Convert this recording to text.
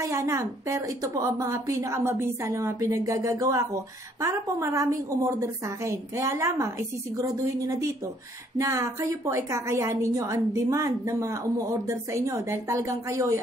Kakayanan. Pero ito po ang mga pinakamabisa na mga pinaggagawa ko para po maraming umorder sa akin. Kaya lamang ay sisiguraduhin nyo na dito na kayo po ay kakayanin nyo ang demand ng mga umuorder sa inyo dahil talagang kayo ay